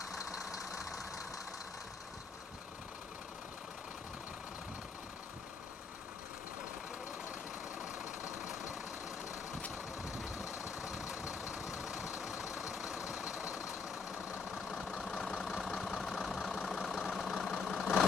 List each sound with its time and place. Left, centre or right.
0.0 s vehicle: centre
7.8 s vehicle: centre
10.5 s vehicle: left
10.8 s vehicle: centre
14.5 s vehicle: centre